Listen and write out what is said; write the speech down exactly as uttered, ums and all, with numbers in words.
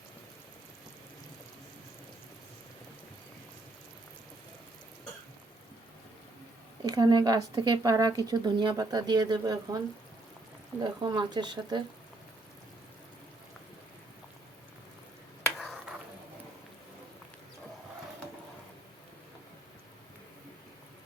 এখানে গাছ থেকে পাড়া কিছু ধনিয়া পাতা দিয়ে দেবো এখন, দেখো মাছের সাথে।